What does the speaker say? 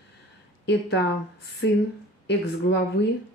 Это сын экс-главы.